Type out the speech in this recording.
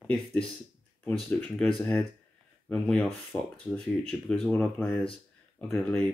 If this points deduction goes ahead, then we are fucked for the future because all our players are going to leave.